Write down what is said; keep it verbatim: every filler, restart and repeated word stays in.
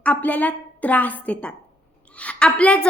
आपल्याला त्रास देतात. आपल्या.